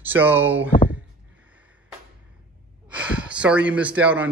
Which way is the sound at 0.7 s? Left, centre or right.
Left.